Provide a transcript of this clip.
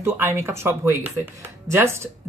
কিন্তু eye makeup সব হয়ে গেছে, জাস্ট।